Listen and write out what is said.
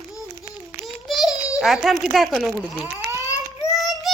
आ थांब की, झाकण उघडू दे.